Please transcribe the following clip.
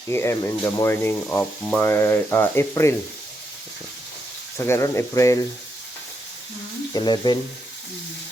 AM in the morning of April. Sa ganon, April 11.